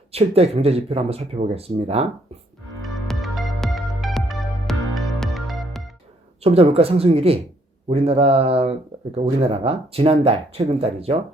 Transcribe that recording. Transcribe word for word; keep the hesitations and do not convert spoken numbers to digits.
칠 대 경제지표를 한번 살펴보겠습니다. 소비자 물가 상승률이 우리나라, 그러니까 우리나라가 지난달, 최근 달이죠.